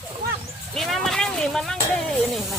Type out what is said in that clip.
นี่มา มานั่งนี่ มานั่งได้นี่มา